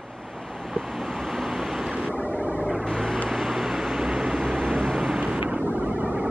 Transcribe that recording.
(no speech)